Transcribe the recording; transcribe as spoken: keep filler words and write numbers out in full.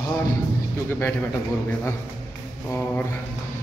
बाहर, क्योंकि बैठे बैठे बोर हो गया था। और।